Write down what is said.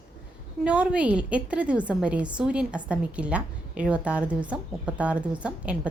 നോർവേയിൽ എത്ര ദിവസം വരെ സൂര്യൻ അസ്തമിക്കില്ല? 76 ദിവസം, 36 ദിവസം,